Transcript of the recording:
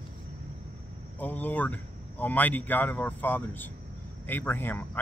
O Lord, Almighty God of our fathers, Abraham,